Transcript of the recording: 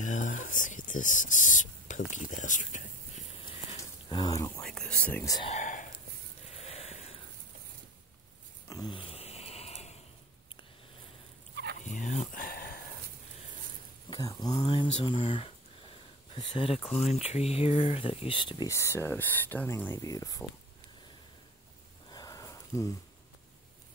Let's get this pokey bastard. Oh, I don't like those things. Yeah. Got limes on our pathetic lime tree here that used to be so stunningly beautiful. Hmm.